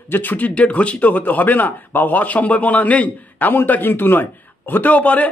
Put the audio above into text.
যে ছুটির ডেট ঘোষিত হতে হবে না বা হওয়ার সম্ভাবনা নেই, এমনটা কিন্তু নয়, হতেও পারে।